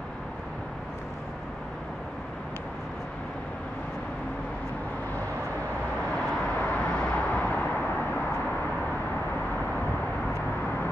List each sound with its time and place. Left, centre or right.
6.7 s vehicle: centre